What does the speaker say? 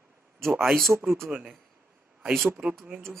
जो आइसोप्रोटेरेनॉल है, आइसोप्रोटेरेनॉल जो